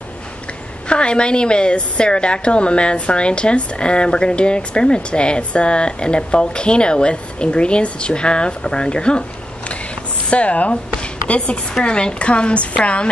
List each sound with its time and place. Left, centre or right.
0.8 s a woman's voice: left
10.3 s a woman's voice: left